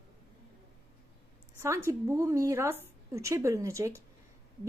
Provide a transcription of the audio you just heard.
Sanki bu miras üçe bölünecek.